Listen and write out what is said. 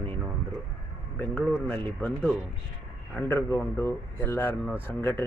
ನೀನು ಅಂದರು. ಬೆಂಗಳೂರಿನಲ್ಲಿ ಬಂದು ಅಂಡರ್ಗ್ರೌಂಡು ಎಲ್ಲರನ್ನೂ ಸಂಘಟನೆ.